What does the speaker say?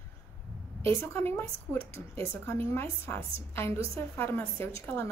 Esse é o caminho mais curto, esse é o caminho mais fácil. A indústria farmacêutica, ela